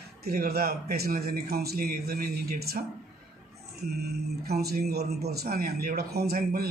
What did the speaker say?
त्यसले गर्दा पेसेन्टलाई चाहिँ काउन्सिलिङ एकदमै निडेड छ, काउन्सिलिङ गर्नुपर्छ। अनि हामीले एउटा कन्साइन पनि।